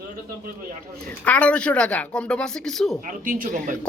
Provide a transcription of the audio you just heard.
জোড়াটার দাম পড়বে ভাই 1800। 1800 টাকা। কম টম আছে কিছু? আরো 300 কম ভাই।